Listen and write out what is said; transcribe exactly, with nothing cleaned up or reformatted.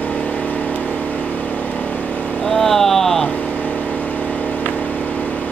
Ah.